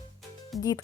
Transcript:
Дітки.